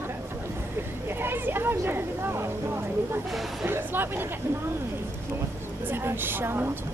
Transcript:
It's like when you get the Has he been shunned?